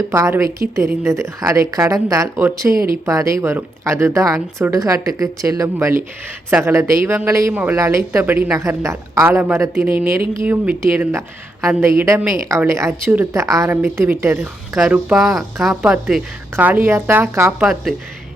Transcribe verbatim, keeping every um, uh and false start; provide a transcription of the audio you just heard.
பார்வைக்கு தெரிந்தது. அதை கடந்தால் ஒற்றையடி பாதை வரும். அதுதான் சுடுகாட்டுக்கு செல்லும் வழி. சகல தெய்வங்களையும் அவள் அழைத்தபடி நகர்ந்தாள். ஆலமரத்தினை நெருங்கியும் விட்டிருந்தாள். அந்த இடமே அவளை அச்சுறுத்த ஆரம்பித்து விட்டது. கருப்பா காப்பாத்து, காளியாத்தா காப்பாத்து.